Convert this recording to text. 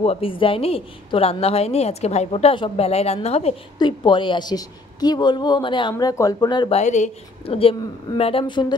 Office যায়নি তো রান্না হয়নি, আজকে ভাইফোঁটা, সব বেলায় রান্না হবে, তুই পরে আসিস। কি বলবো, মানে আমরা কল্পনার বাইরে যে ম্যাডাম সুন্দর।